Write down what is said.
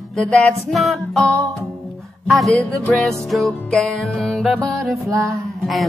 That's not all. I did the breaststroke and the butterfly and